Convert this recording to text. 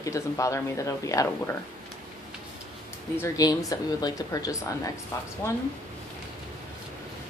It doesn't bother me that it'll be out of order. These are games that we would like to purchase on Xbox One.